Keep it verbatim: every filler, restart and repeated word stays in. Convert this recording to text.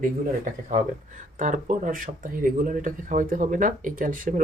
Regular এটাকে খাওয়াবেন। তারপর আর সপ্তাহে রেগুলার এটাকে খাওয়াইতে হবে না। এই ক্যালসিয়ামের।